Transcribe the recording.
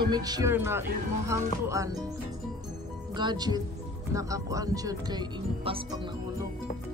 To make sure na imong kuan gadget nakakuan jud kay impas pag nahulog.